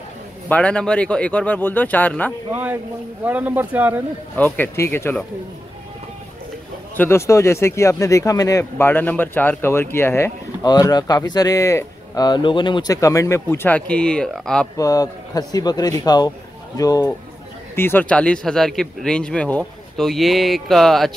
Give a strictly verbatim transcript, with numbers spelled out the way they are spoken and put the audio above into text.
बाड़ा नंबर एक, एक और बार बोल दो, चार ना? हाँ, एक बाड़ा नंबर चार है ना। ओके, ठीक है, चलो। सो दोस्तों, जैसे कि आपने देखा, मैंने बाड़ा नंबर चार कवर किया है और काफ़ी सारे लोगों ने मुझसे कमेंट में पूछा कि आप खस्सी बकरे दिखाओ जो तीस और चालीस हज़ार के रेंज में हो, तो ये एक अच्छी।